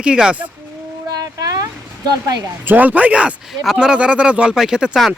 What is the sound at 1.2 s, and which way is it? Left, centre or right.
Speech, right.